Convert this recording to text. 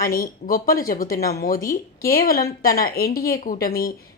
అని గొప్పలు చెబుతున్న మోదీ కేవలం తన ఎన్డీఏ కూటమి.